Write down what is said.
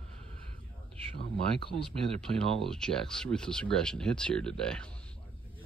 Shawn Michaels, man, they're playing all those Jakks Ruthless Aggression hits here today.